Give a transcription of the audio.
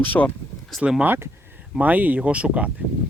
Що слимак має його шукати.